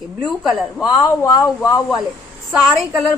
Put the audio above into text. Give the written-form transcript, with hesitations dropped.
Blue colour, wow wow wow वाले सारे colour.